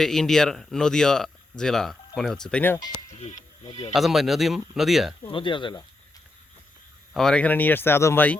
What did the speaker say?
ইন্ডিয়ার নদিয়া জেলা মনে হচ্ছে, তাই না? আজম ভাই, নদিয়া, নদিয়া জেলা। আমার এখানে নিয়ে আসছে আজম ভাই।